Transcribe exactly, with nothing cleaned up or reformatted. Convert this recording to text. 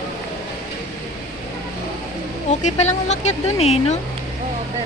Okay pa lang umakyat dun eh, no? Oo, pero